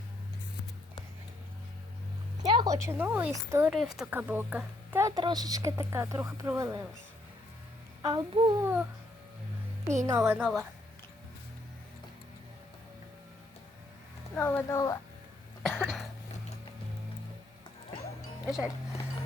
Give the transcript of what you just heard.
Я хочу нову історію в Тока Бока. Та трошечки така, трохи провалилась. Або. Ні, нова, нова. Нова, нова. На жаль.